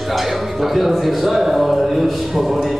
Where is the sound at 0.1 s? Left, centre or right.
Centre.